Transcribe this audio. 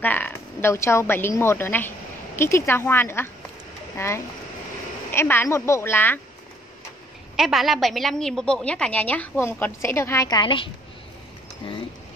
Cả đầu trâu 701 nữa này, kích thích ra hoa nữa. Đấy. Em bán một bộ là 75.000 một bộ nhé cả nhà nhé. Gồm còn sẽ được hai cái này. Đấy.